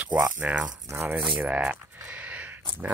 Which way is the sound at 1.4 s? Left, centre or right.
Centre.